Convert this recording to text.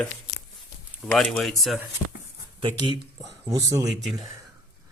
Варюється такий усилитель.